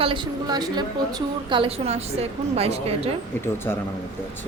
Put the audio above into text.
কালেকশনগুলো আসলে প্রচুর কালেকশন আসছে এখন 22 ক্যারেটের। এটাও 4 আনার মধ্যে আছে।